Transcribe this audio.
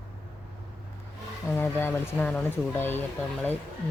അങ്ങനെ വെളിച്ചെണ്ണ നല്ലോണം ചൂടായി. അപ്പോൾ നമ്മൾ